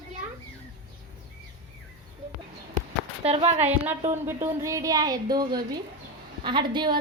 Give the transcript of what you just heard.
तर बघा, हे नटून बिटून रेडी आहेत दोघं बी. 8 दिवस.